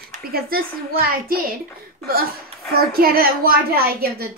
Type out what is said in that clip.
Because this is what I did. But forget it. Why did I give the